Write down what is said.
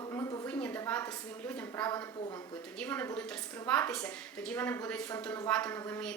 Ми повинні давати своїм людям право на помилку, і тоді вони будуть розкриватися, тоді вони будуть фонтанувати новими.